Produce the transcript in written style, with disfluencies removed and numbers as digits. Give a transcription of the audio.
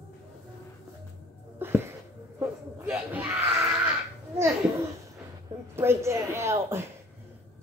Break that out.